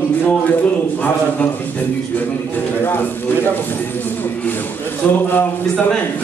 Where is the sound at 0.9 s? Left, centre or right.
Left.